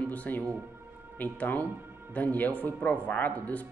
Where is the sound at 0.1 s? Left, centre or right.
Centre.